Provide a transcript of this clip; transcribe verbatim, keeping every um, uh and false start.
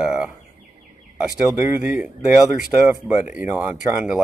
Uh, I still do the, the other stuff, but, you know, I'm trying to like.